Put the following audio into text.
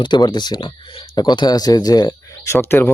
ধরতে পারতেছি না। কথা আছে যে শক্তের।